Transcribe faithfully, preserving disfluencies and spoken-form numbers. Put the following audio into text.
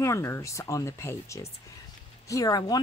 Corners on the pages. Here I want